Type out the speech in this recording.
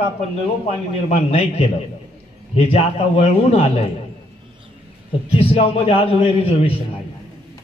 आपण नवं पाणी निर्माण नाही केलं, हे जे आता वळवून आलंय, तर तिसगावमध्ये अजूनही रिझर्वेशन नाही.